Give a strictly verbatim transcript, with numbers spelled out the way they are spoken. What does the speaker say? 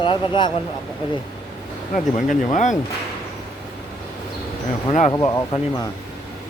ร้านมันลากมันออกไปดิ น่าจะเหมือนกันอยู่มั้ง เออหัวหน้าเขาบอกเอาคันนี้มา